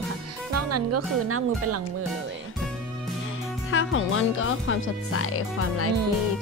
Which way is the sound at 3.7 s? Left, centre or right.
Left.